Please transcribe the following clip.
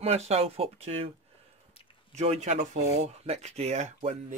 Myself up to join Channel 4 next year when